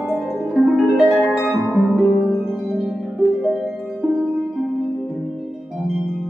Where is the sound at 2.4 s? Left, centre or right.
Centre.